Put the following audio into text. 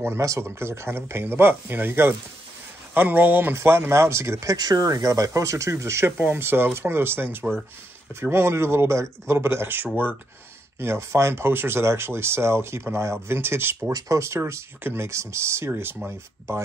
Want to mess with them because they're kind of a pain in the butt. You know, you got to unroll them and flatten them out just to get a picture, and you got to buy poster tubes to ship them. So it's one of those things where if you're willing to do a little bit of extra work, you know, find posters that actually sell, keep an eye out. Vintage sports posters, you can make some serious money buying.